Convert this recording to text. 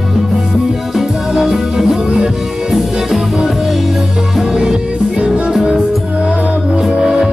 Y a mi lado tú viviste como reina, yo viví siendo tu esclavo.